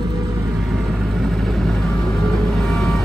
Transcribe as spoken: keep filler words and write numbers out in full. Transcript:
(no speech)